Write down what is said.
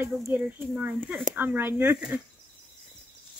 Go get her. She's mine. I'm riding her.